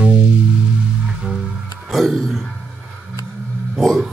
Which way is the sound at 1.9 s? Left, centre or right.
Centre.